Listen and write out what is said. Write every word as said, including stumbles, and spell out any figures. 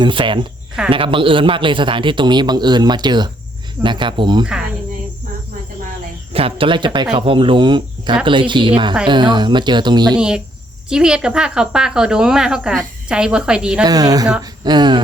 มื่นแสน ค่ะ นะครับบังเอิญมากเลยสถานที่ตรงนี้บังเอิญมาเจอนะครับผม ค่ะ มายังไงมามาจะมาอะไร ครับตอนแรกจะไปเขาพนมรุ้งครับก็เลยขี่มา เอ เออมาเจอตรงนี้ วันนี้ จี พี เอส กับผ้าเขาป้าเขาดงมาเขากะใจบ่ค่อยดีเนาะทีแรกเนาะ เออ